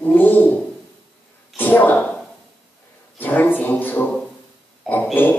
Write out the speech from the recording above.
Mean killer turns into a big